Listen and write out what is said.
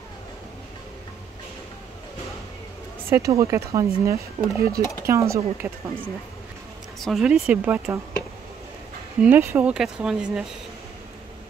7,99 € au lieu de 15,99 €. Elles sont jolies ces boîtes. Hein. 9,99 €.